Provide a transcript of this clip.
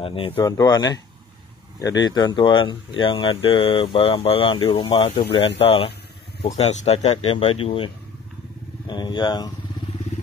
Ni tuan-tuan eh. Jadi tuan-tuan yang ada barang-barang di rumah tu boleh hantar lah. Bukan setakat kain baju ni. Yang.